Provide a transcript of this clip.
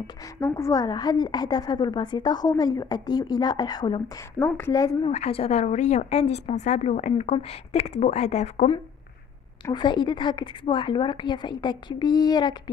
Donc voilà، هاد الأهداف هذو البسيطة هما اللي يؤديوا إلى الحلم. Donc لازم حاجة ضرورية و indispensable هو انكم تكتبوا اهدافكم، وفائدتها كي تكتبوها على الورق هي فائدة كبيرة كبيرة.